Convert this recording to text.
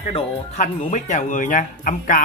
Cái độ thanh của mic nha mọi người nha, âm cao.